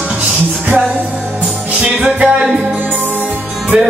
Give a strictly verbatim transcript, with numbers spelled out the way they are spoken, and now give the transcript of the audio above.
静かに静かに。